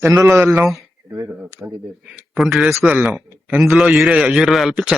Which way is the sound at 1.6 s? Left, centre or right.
Centre.